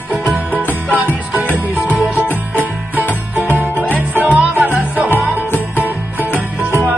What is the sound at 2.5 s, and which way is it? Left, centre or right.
Music, right.